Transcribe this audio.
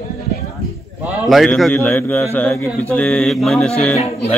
Light का ऐसा है कि पिछले एक महीने से।